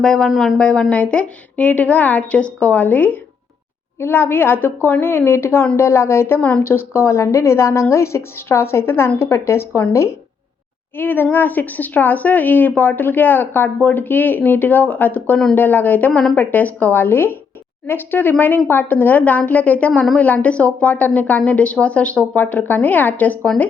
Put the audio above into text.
By one, one by one అయితే నీట్గా add చేసుకోవాలి. ఇలా అవి అతుక్కొని నీట్గా ఉండేలాగా అయితే మనం చూసుకోవాలండి. నిదానంగా ఈ 6 స్ట్రాస్ అయితే దానికి పెట్టేసుకోండి. ఈ విధంగా 6 స్ట్రాస్ ఈ బాటిల్కి, ఆ కార్డ్బోర్డ్కి నీట్గా అతుక్కొని ఉండేలాగా అయితే మనం పెట్టేసుకోవాలి. Next remaining part ఉంది కదా, దాంట్లోకైతే మనం ఇలాంటి సోప్ వాటర్ని కానీ dish washer soap water కానీ యాడ్ చేసుకోండి.